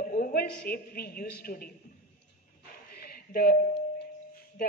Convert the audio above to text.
Oval shape we use today. The